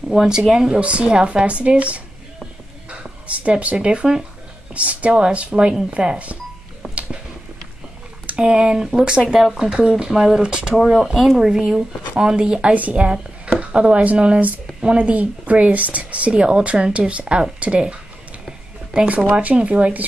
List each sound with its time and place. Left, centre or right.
0.3 s speech: centre
3.4 s speech: right
8.3 s speech: centre
9.7 s speech: centre
12.7 s speech: right
18.9 s speech: right